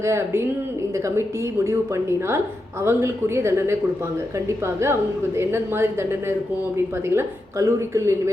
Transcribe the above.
அப்படின்னு இந்த கமிட்டி முடிவு பண்ணினால் அவங்களுக்குரிய தண்டனை கொடுப்பாங்க. கண்டிப்பாக அவங்களுக்கு என்ன மாதிரி தண்டனை இருக்கும் அப்படின்னு பார்த்தீங்கன்னா, கல்லூரிக்குள் இனிமேல்.